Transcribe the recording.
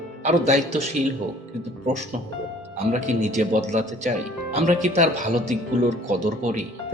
আরো দায়িত্বশীল হোক। কিন্তু প্রশ্ন হলো, আমরা কি নিজে বদলাতে চাই? আমরা কি তার ভালো দিকগুলোর কদর করি?